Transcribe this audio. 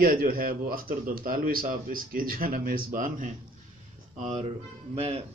जो है वो अख्तर दौलतालवी साहब इसके जो है ना मेज़बान हैं और मैं।